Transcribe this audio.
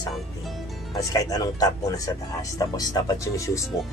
Something. Kasi kahit anong top mo nasa taas, tapos dapat yung shoes mo.